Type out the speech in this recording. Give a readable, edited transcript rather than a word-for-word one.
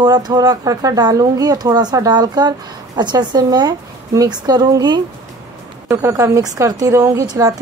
थोड़ा थोड़ा कर कर डालूंगी और थोड़ा सा डालकर अच्छे से मैं मिक्स करूंगी। हल्का हल्का मिक्स करती रहूंगी, चलाती।